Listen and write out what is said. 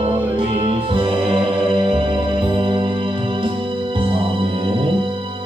올리세. 아멘.